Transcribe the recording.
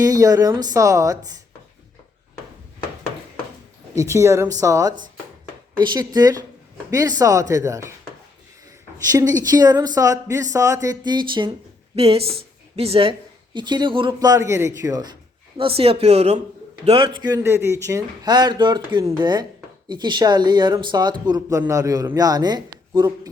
Yarım saat, 2 yarım saat eşittir 1 saat eder. Şimdi 2 yarım saat 1 saat ettiği için bize ikili gruplar gerekiyor. Nasıl yapıyorum? 4 gün dediği için her 4 günde ikişerli yarım saat gruplarını arıyorum. Yani grup.